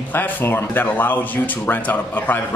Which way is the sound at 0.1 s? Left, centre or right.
Left.